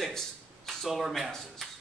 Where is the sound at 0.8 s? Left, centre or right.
Centre.